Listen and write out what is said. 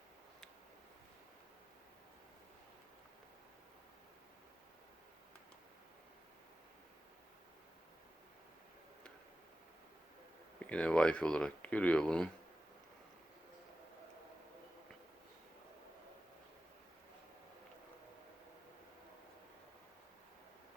Yine Wi-Fi olarak görüyor bunu.